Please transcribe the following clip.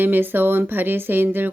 에서 온 바리새인들.